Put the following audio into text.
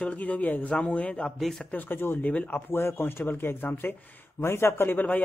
की जो भी एग्जाम हुए हैं आप देख सकते हैं उसका जो लेवल अप हुआ है कांस्टेबल के एग्जाम से, वहीं से आपका लेवल भाई।